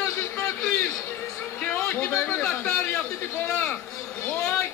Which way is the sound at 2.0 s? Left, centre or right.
Left.